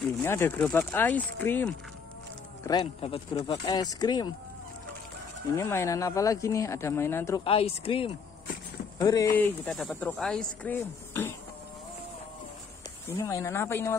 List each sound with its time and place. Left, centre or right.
0.2 s speech: centre
5.5 s speech: centre
7.4 s a woman's voice: left
13.1 s speech: centre